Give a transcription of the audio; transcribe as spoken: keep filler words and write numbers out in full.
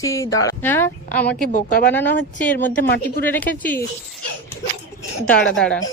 দাঁড়া, হ্যাঁ, আমাকে বোকা বানানো হচ্ছে, এর মধ্যে মাটি পুড়ে রেখেছিস। দাঁড়া দাঁড়া।